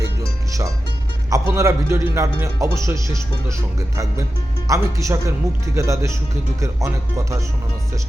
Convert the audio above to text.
একজন কৃষক। আপনারা ভিডিওটি না টেনে অবশ্যই শেষ পর্যন্ত সঙ্গে থাকবেন। আমি কৃষকের মুখ থেকে তাদের সুখে দুঃখের অনেক কথা শোনানোর চেষ্টা।